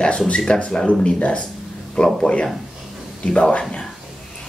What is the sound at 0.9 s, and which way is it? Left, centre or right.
Speech, left.